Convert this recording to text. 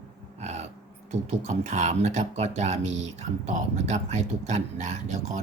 ทุกๆคำถามนะครับก็จะมีคำตอบนะครับให้ทุกท่านนะเดี๋ยวขอ